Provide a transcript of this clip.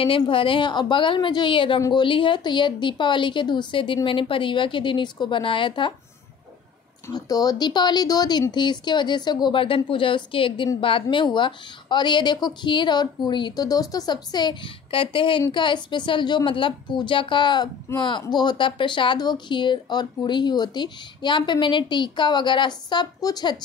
मैंने भरे हैं। और बगल में जो ये रंगोली है तो ये दीपावली के दूसरे दिन मैंने परिवा के दिन इसको बनाया था। तो दीपावली 2 दिन थी, इसके वजह से गोवर्धन पूजा उसके एक दिन बाद में हुआ। और ये देखो खीर और पूड़ी। तो दोस्तों सबसे कहते हैं इनका स्पेशल जो मतलब पूजा का वो होता है प्रसाद, वो खीर और पूड़ी ही होती। यहाँ पे मैंने टीका वगैरह सब कुछ।